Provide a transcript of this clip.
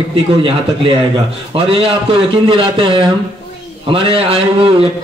व्यक्ति को यहाँ तक ले आएगा। और ये आपको यकीन दिलाते हैं हम, हमारे आए हुए।